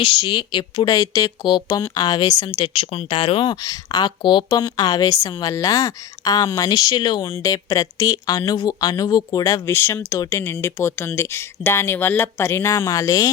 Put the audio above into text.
మనిషి ఎప్పుడైతే కోపం ఆవేశం తెచ్చుకుంటారో ఆ కోపం ఆవేశం వల్ల ఆ మనిషిలో ఉండే ప్రతి అణువు అణువు కూడా విషంతో నిండిపోతుంది. దానివల్ల పరిణామాలే.